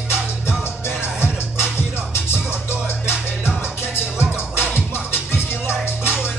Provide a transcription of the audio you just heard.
$1,000 band, I had to break it up. She gon' throw it back and I'ma catch it like I'm Randy Moss. The bitch get lost. Blew it.